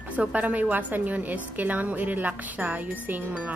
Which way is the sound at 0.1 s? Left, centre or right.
Centre.